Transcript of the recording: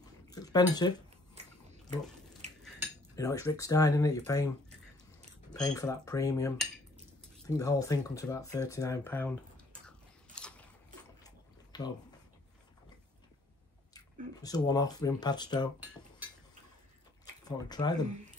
It's expensive, but you know, it's Rick Stein, isn't it? You're paying for that premium. I think the whole thing comes to about £39. So it's a one-off in Padstow. Thought I'd try them.